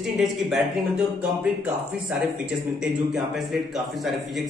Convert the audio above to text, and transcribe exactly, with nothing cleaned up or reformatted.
Days की battery मिलती है और कंप्लीट काफी सारे फीचर्स मिलते हैं, जो कि यहाँ पे काफी सारे फीचर्स।